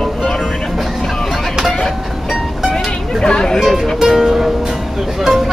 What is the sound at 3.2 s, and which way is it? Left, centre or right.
Speech, left.